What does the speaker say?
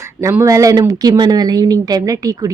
நம்ம வேலை என்ன முக்கியமான வேலை, ஈவினிங் டைமில் டீ குடி.